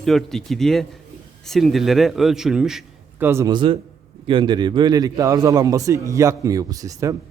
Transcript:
4 2 diye silindirlere ölçülmüş gazımızı gönderiyor. Böylelikle arıza lambası yakmıyor bu sistem.